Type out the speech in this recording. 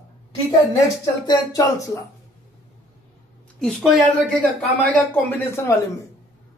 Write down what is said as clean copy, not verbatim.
ठीक है, नेक्स्ट चलते हैं चार्ल्स लॉ। इसको याद रखिएगा, काम आएगा कॉम्बिनेशन वाले में।